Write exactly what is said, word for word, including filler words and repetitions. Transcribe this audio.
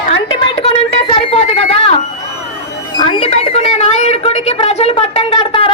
అంటి పెట్టుకుని ఉంటే సరిపోదు కదా. అంటి పెట్టుకునే నాయకుడికి ప్రజలు పట్టం కడతారా?